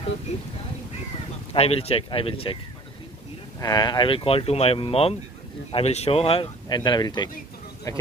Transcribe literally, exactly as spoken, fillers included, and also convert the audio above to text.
I will check. I will check. Uh, I will call to my mom. I will show her and then I will take.